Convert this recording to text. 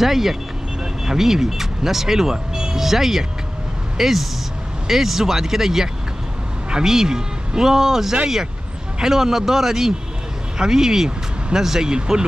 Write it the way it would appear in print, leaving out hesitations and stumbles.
ازيك حبيبي، ناس حلوة، ازيك؟ از وبعد كده إياك حبيبي. واو ازيك، حلوة النضارة دي حبيبي، ناس زي الفل.